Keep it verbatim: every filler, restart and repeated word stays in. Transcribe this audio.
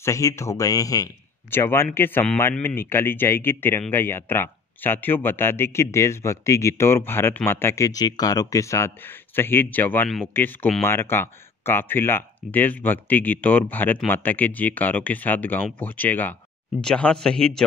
शहीद हो गए हैं। जवान के सम्मान में निकाली जाएगी तिरंगा यात्रा। साथियों, बता दें कि देशभक्ति गीतों और भारत माता के जयकारों के साथ शहीद जवान मुकेश कुमार का काफिला देशभक्ति गीतों और भारत माता के जयकारों के साथ गांव पहुंचेगा, जहां शहीद।